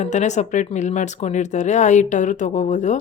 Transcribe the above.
ಅಂತಲೇ separate mill ಮಾಡಿಸ್ಕೊಂಡಿರ್ತಾರೆ, ಆ ಹಿಟ್ಟಾದರೂ ತೊಗೋಬೋದು.